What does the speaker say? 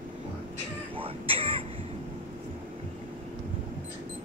1, 1.